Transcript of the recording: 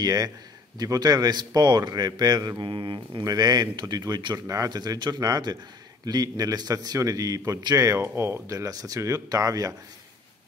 Di poter esporre per un evento di 2 giornate, 3 giornate, lì nelle stazioni di Ipogeo o della stazione di Ottavia.